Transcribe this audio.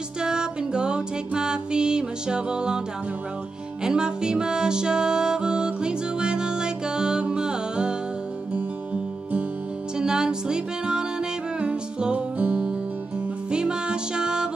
Just up and go take my FEMA shovel on down the road. And my FEMA shovel cleans away the lake of mud. Tonight I'm sleeping on a neighbor's floor. My FEMA shovel.